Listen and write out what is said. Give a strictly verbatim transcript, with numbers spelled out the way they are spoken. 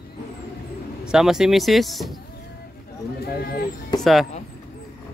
Sama si Missus Sa.